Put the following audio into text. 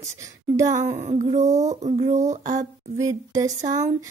Down, grow up with the sound.